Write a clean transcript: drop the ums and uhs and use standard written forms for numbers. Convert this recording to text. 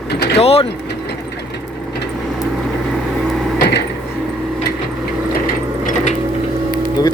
โจร